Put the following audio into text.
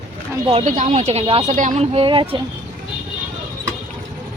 বড্ড জাম হচ্ছে কেন, রাস্তাটা এমন হয়ে গেছে।